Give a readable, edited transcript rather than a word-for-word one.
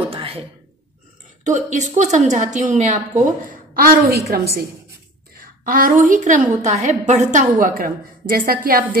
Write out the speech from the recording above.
होता है। तो इसको समझाती हूं मैं आपको आरोही क्रम से। आरोही क्रम होता है बढ़ता हुआ क्रम। जैसा कि आप